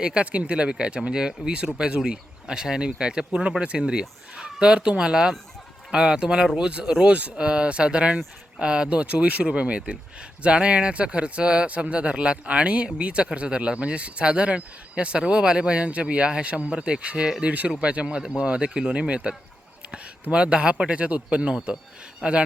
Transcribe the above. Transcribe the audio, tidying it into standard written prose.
एकाच किमतीला विकायच्या, म्हणजे 20 रुपये जुडी अशा ह्याने विकायच्या, पूर्णपणे सेंद्रिय. तर तुम्हाला रोज रोज साधारण 2400 रुपये मिळतील. जाण्या येण्याचा खर्च समजा धरलात आणि बीचा खर्च धरलात, म्हणजे साधारण या सर्व पालेभाज्यांच्या बिया ह्या 100 ते 100-150 रुपयाच्या मध्ये किलोने मिळतात. तुम्हाला 10 पट याच्यात उत्पन्न होतं.